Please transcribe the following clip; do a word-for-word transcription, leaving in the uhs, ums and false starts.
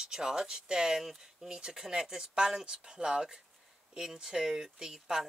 Charge, then you need to connect this balance plug into the balance.